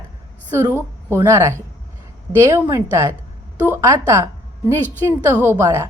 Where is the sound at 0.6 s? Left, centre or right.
Centre.